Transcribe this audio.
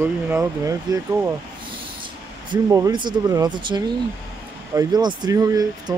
Náhodou nevypiekol a film bol veľmi dobre natočený, aj veľa strihoviek v tom.